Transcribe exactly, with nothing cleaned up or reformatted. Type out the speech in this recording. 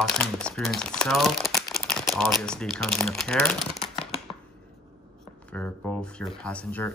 Unboxing experience itself, obviously it comes in a pair for both your passenger.